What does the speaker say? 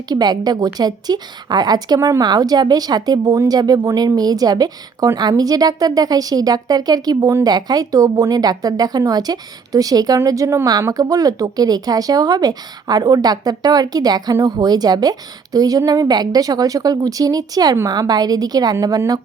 কি ব্যাগটা গোছাচ্ছি। আর আজকে আমার মাও যাবে, সাথে বোন যাবে, বোনের মেয়ে যাবে। কারণ আমি যে ডাক্তার দেখাই সেই ডাক্তারকে আর কি বোন দেখায়, তো বোনের ডাক্তার দেখানো আছে। তো সেই কারণের জন্য মা আমাকে বললো তোকে রেখে আসাও হবে আর ওর ডাক্তারটাও আর কি দেখানো হয়ে যাবে। তো এই জন্য আমি ব্যাগটা সকাল সকাল গুছিয়ে নিচ্ছি। আর মা বাইরের দিকে রান্নাবান্না।